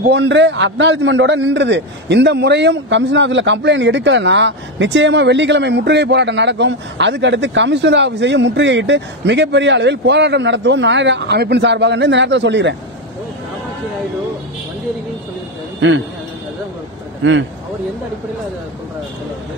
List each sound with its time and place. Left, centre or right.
0.0 s a man's voice: right
17.2 s speech: right